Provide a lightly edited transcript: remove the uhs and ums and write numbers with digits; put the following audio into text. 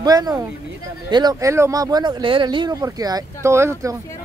Bueno, es lo más bueno leer el libro porque todo eso te...